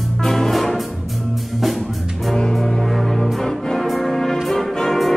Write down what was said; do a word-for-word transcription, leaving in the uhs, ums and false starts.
(no speech)